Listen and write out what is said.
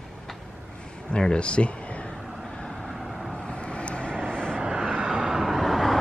There it is, see?